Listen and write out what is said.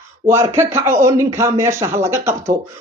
Waar ka kaco oo ninkaa meesha ha laga qabto.